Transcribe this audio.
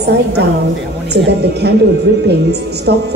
Side down so that the candle drippings stop.